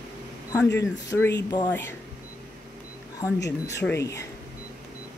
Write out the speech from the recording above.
103 by 103.